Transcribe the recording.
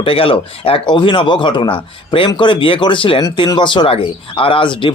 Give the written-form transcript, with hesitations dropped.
ঘটে গেল এক অভিনব ঘটনা। প্রেম করে বিয়ে করেছিলেন 3 বছর আগে, আর আজ।